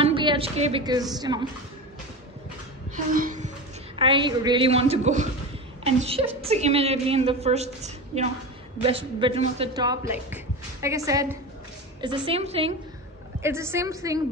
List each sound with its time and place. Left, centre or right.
0.0 s a woman's voice: centre
3.1 s a woman's voice: right
13.4 s speech: centre